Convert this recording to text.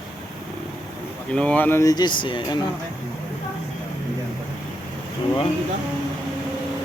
Kinuha na ni Jess eh. Ano? Diba?